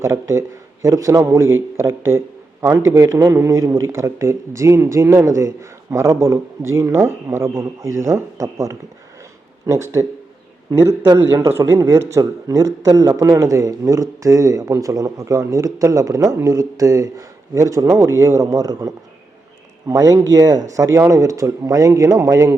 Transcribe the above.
Correct. ஹெர்ப்ஸ்னால் மூலிகை, correct. ஆன்டிபயோட்டிக்னா நுண்ணுயிர் முறி, கரெக்டு. ஜீன்னா என்னது? மரபணு. ஜீன்னா மரபணு. இதுதான் தப்பாக இருக்குது. நெக்ஸ்ட்டு, நிறுத்தல் என்ற சொல்லின் வேர்ச்சொல். நிறுத்தல் அப்படின்னா என்னது? நிறுத்து அப்படின்னு சொல்லணும். ஓகேவா? நிறுத்தல் அப்படின்னா நிறுத்து. வேர்ச்சொல்னா ஒரு ஏவுற மாதிரி இருக்கணும். மயங்கிய சரியான வேர்ச்சொல். மயங்கியனா மயங்கு.